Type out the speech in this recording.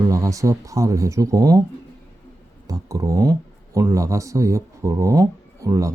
올라가서 파를 해주고 밖으로 올라가서 옆으로 올라가.